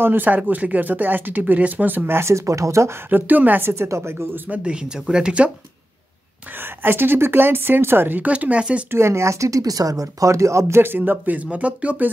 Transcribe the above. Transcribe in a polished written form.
अनुसारको उसले के गर्छ त HTTP response message पठाउँछ र त्यो म्यासेज चाहिँ तपाईँको उसमा देखिन्छ। कुरा ठिक छ। HTTP client sends a request message to an HTTP server for the objects in the page। मतलब त्यो पेज।